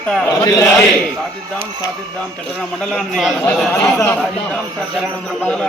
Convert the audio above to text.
సాధిద్దాం, సాధిద్దాం పెద్దన మండలాన్ని సాధిద్దాం, సాధిద్దాం మండలాన్ని.